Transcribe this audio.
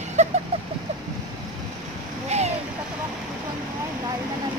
Hindi ka tumakbo. Layo na.